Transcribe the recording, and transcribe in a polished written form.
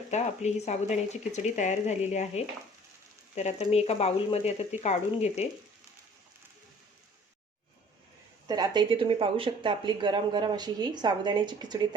आता आपली ही साबुदाण्याची खिचडी तयार झालेली आहे. तर आता मी एका बाउलमध्ये आता ती काढून घेते. तर आता इथे तुम्ही पाहू शकता आपली गरम गरम अशी ही साबुदाण्याची खिचडी.